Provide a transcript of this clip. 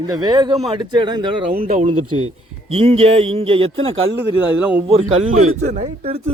இந்த வேகமாக அடிச்ச இடம் இந்த இடம் ரவுண்டாக விழுந்துருச்சு. இங்கே எத்தனை கல் தெரியுதா? இதெல்லாம் ஒவ்வொரு கல். நைட் அடிச்சு.